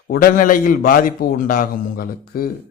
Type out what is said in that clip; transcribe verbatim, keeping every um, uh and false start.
உடல்நிலையில் பாதிப்பு உண்டாகும் உங்களுக்கு.